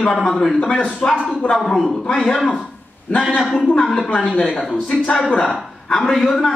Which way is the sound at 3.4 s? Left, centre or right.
Centre.